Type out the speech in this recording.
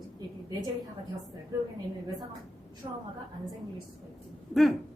이게 내재화가 되었어요. 그러면 얘는 외상 트라우마가 안 생길 수가 있죠. 네.